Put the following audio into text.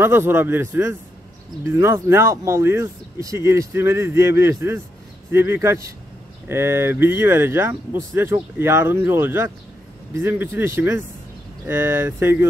Da sorabilirsiniz. Biz nasıl, ne yapmalıyız, işi geliştirmeliyiz diyebilirsiniz. Size birkaç bilgi vereceğim. Bu size çok yardımcı olacak. Bizim bütün işimiz sevgili